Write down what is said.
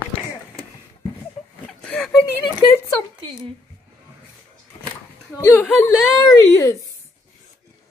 I need to get something. You're hilarious.